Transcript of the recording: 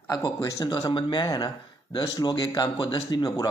आपको क्वेश्चन तो समझ में आया ना, 10 लोग एक काम को 10 दिन में पूरा।